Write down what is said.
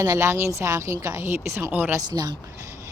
Panalangin sa akin kahit isang oras lang.